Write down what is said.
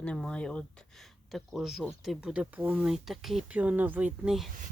Немає. От також жовтий буде повний, такий піоновидний.